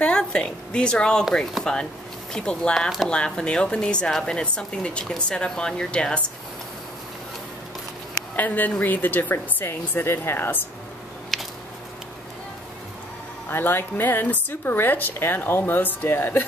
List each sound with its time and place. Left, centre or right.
0.0 s a woman's voice: centre
8.4 s speech: left
13.5 s speech: left